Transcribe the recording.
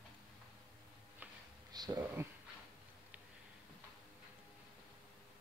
So.